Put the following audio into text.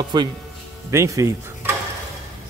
Foi bem feito.